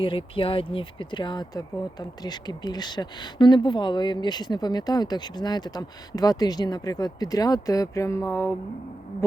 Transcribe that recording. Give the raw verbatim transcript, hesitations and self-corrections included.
П'ять днів підряд або там трішки більше. Ну, не бувало, я я щось не пам'ятаю, так, щоб, знаєте, там два тижні, наприклад, підряд, е, прям.